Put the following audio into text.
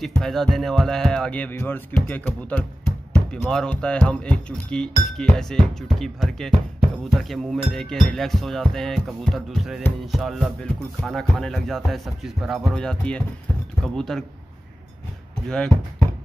फ़ायदा देने वाला है आगे व्यूअर्स, क्योंकि कबूतर बीमार होता है, हम एक चुटकी इसकी ऐसे एक चुटकी भर के कबूतर के मुंह में दे के रिलैक्स हो जाते हैं। कबूतर दूसरे दिन इंशाअल्लाह बिल्कुल खाना खाने लग जाता है, सब चीज़ बराबर हो जाती है। तो कबूतर जो है।